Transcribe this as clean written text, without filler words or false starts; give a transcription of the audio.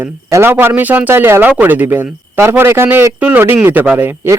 Allow permission চাইলে allow করে দিবেন। তারপর এখানে একটু লোডিং নিতে পারে।